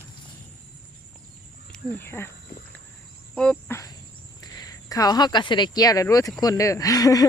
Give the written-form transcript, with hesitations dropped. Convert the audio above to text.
นี่ค่ะ โอ๊บ เขาเฮาก็สิได้เกี่ยวแล้วรู้ทุกคนเด้อ